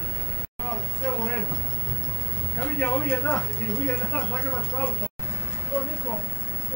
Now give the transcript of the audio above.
Sve u redu. Kad vidio ovi jedan i ovi jedan zagrebačko auto, to nikom.